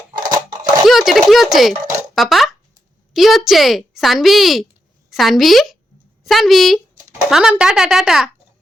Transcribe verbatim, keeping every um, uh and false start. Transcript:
কি হচ্ছে এটা? কি হচ্ছে পাপা? কি হচ্ছে? সানভি, সানভি, সানভি, মামাম, টাটা টাটা।